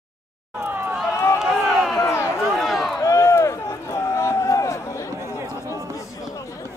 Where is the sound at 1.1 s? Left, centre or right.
Left.